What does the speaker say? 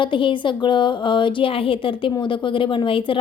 हे सगळं जे आहे तर ते मोदक वगैरे बनवायचं.